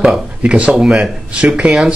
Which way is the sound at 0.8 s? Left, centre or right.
Centre.